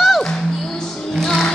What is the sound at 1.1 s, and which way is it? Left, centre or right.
Music, centre.